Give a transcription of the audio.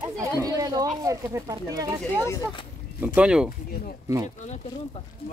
Aquí vive don, el que repartía gaseosa. Don Toño. No. No interrumpa.